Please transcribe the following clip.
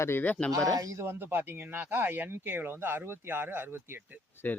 Sir இது number? இது வந்து பார்த்தீங்கன்னாக்கா என்கேவில் வந்து 66 68. சரி.